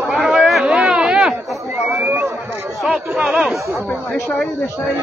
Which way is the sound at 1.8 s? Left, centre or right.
Centre.